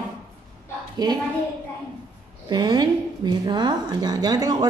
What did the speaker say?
Okey. Pen merah. Jangan tengok.